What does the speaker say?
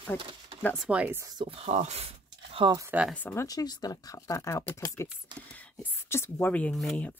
That's why it's sort of half there. So I'm actually just going to cut that out because it's just worrying me.